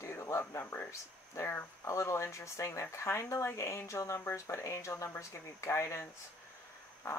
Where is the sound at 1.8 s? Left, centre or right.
Left.